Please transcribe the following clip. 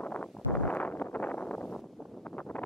(no speech)